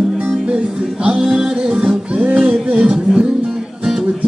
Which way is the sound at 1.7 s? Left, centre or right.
Right.